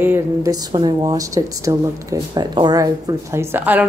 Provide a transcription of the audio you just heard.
And this one I washed, it still looked good, but or I replaced it. I don't